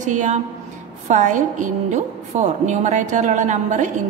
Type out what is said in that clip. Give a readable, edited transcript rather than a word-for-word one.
ചെയ്യാം? 5 into 4, ന്യൂമറേറ്ററിലുള്ള number.